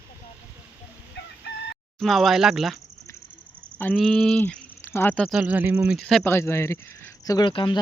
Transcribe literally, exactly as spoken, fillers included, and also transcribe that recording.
मावाय लागला आणि आता चालू झाली मम्मीची स्वयंपाकाची तयारी. सगळं काम झालं.